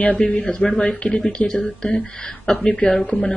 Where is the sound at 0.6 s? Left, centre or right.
Left.